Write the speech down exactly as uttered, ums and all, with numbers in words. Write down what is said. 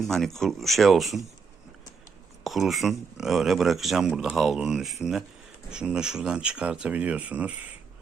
Hani şey olsun. Kurusun. Öyle bırakacağım burada havlunun üstünde. Şunu da şuradan çıkartabiliyorsunuz.